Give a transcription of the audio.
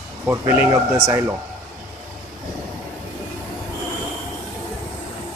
For filling up the silo.